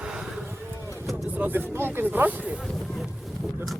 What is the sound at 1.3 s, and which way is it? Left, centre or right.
Speech, right.